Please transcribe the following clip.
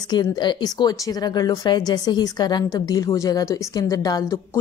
इसको अच्छी तरह कर लो फ्राई। जैसे ही इसका रंग तब्दील हो जाएगा तो इसके अंदर डाल दो।